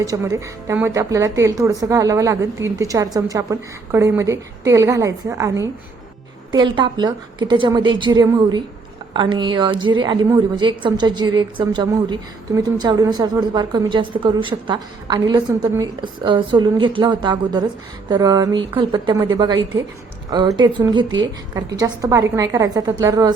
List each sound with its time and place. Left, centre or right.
0.0 s a woman's voice: centre